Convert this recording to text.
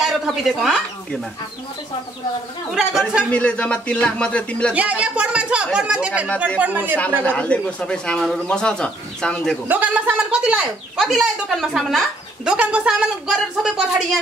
आएर थपिदिएको हँ? केमा? कुरा गर्छ। तिमीले जम्मा 3 लाख मात्रै तिमीलाई यहाँ प्रमाण छ, प्रमाण देखाइ, प्रमाण लिएर कुरा हालिदिएको सबै सामानहरू मसँग छ, सामान दिएको। दोकानमा सामान कति लायो? कति लायो दोकानमा सामान? दोकानको सामान गरेर सबै पछाडि यहाँ।